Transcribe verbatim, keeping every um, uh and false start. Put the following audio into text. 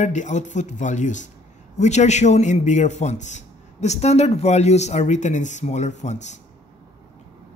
The output values, which are shown in bigger fonts. The standard values are written in smaller fonts.